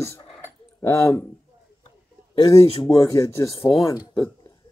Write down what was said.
Everything should work out just fine, but